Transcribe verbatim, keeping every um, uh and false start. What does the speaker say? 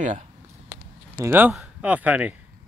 Yeah. There you go. Half penny.